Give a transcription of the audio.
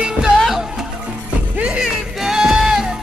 No, he dead.